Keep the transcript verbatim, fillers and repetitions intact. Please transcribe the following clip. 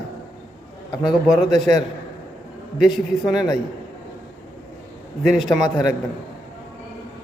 আপনাকে বড় দেশের বেশি পিছনে নাই, জিনিসটা মাথায় রাখবেন।